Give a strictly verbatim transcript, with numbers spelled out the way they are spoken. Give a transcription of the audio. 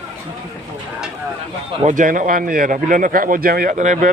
Bojang nak mana ya dah. Bila nak kat bojang ya tak nebel.